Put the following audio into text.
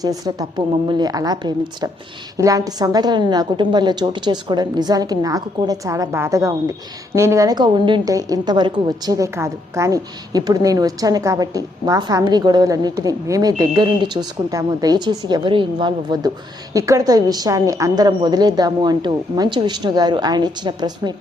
చేసిన తప్పు మమ్మల్ని అలా ప్రేమించడం. ఇలాంటి సంఘటనలు నా కుటుంబంలో చోటు చేసుకోవడం నిజానికి నాకు కూడా చాలా బాధగా ఉంది. నేను గనక ఉండుంటే ఇంతవరకు వచ్చేదే కాదు. కానీ ఇప్పుడు నేను వచ్చాను కాబట్టి మా ఫ్యామిలీ గొడవలన్నింటినీ మేమే దగ్గరుండి చూసుకుంటాము. దయచేసి ఎవరూ ఇన్వాల్వ్ అవ్వద్దు. ఇక్కడితో ఈ విషయాన్ని అందరం వదిలేద్దాము అంటూ మంచు విష్ణు గారు ఆయన ఇచ్చిన ప్రెస్ మీట్.